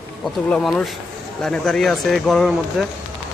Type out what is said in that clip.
কতগুলো মানুষ লাইনে দাঁড়িয়ে আছে এই গরমের মধ্যে।